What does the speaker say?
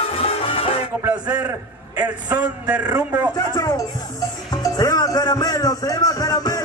Pueden complacer el son de rumbo. Muchachos, se llama Caramelo, se llama Caramelo.